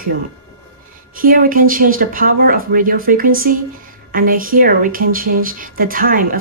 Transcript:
Here we can change the power of radiofrequency, and here we can change the time of